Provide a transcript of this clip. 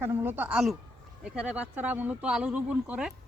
এখানে মূলত আলু, এখানে বাচ্চারা মূলত আলু রোপণ করে।